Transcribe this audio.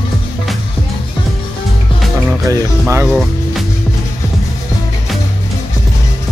Están los Reyes Magos.